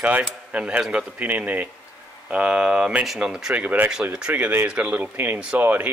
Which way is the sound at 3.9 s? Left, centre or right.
Centre.